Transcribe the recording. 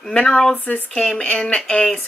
Minerals. This came in a